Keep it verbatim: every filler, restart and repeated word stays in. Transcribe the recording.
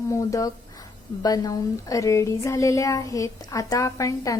मोदक बनवून रेडी झालेले आहेत. आता आपण त्यांना.